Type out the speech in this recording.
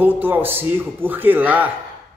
Voltou ao circo porque lá